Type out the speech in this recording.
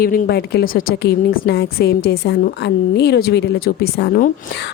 Evening బయటకు వెళ్ళేసి వచ్చాక ఈవినింగ్ స్నాక్స్ ఏం చేశాను అన్నీ ఈరోజు వీడియోలో చూపిస్తాను.